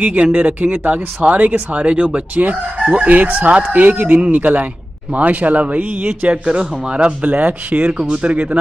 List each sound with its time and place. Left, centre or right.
0.0 s a man's voice: right
4.4 s a man's voice: right
5.1 s speech: right